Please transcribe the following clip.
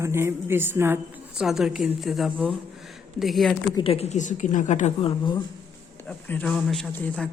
মানে বিছনার চাদর কিনতে যাব, দেখি আর টুকিটাকি কিছু কেনাকাটা করব। আপনারাও আমার সাথেই থাকবেন।